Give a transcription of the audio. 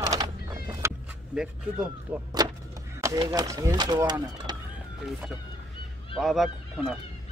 맥주도 또 제가 제일 좋아하는 여기 있죠. 바다 코코넛.